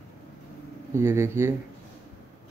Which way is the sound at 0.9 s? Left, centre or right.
Centre.